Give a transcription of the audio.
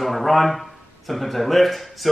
I want to run, sometimes I lift. So